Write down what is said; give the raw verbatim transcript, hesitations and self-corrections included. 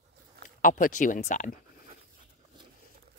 I'll put you inside.